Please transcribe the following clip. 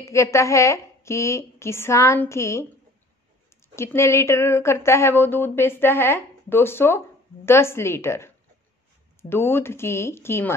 कहता है कि किसान की कितने लीटर करता है वो दूध बेचता है, 210 लीटर दूध की कीमत।